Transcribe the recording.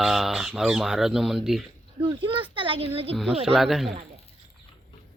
મારું મહારાજનું મંદિર. દૂરથી મસ્ત લાગે, નજીકથી મસ્ત લાગે ને? લાગે.